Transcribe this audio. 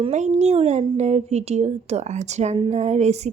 My new রান্নার video. তো আজ রান্নার রেসিপি।